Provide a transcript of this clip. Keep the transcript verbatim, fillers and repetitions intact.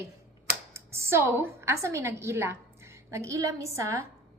So, asa mi nag-ila? Nag-ila mi sa.